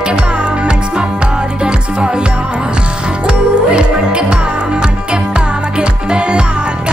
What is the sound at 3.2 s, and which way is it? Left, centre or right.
Music, right.